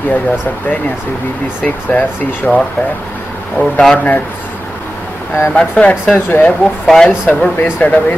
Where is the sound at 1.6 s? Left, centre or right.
Left.